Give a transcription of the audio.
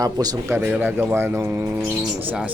Tapos yung karera gawa nung sa.